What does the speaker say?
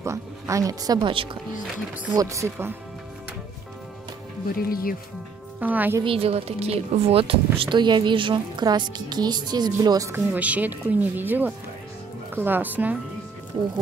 А, нет, собачка. Из гипса. Вот цыпа. Барельефы. А, я видела такие. Вот, что я вижу. Краски кисти с блестками. Вообще я такую не видела. Классно. Ого.